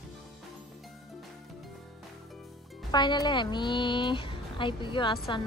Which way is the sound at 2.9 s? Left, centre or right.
Centre.